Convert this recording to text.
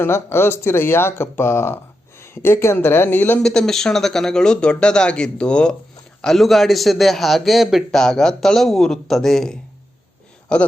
ಅಸ್ಥಿರ ಯಾಕಪ್ಪ? ಏಕೆಂದರೆ ನಿಲಂಬಿತ ಮಿಶ್ರಣದ ಕಣಗಳು ದೊಡ್ಡದಾಗಿದ್ದು ಅಲುಗಾಡಿಸದೆ ಹಾಗೇ ಬಿಟ್ಟಾಗ ತಳ ಊರುತ್ತದೆ. ಹೌದಾ?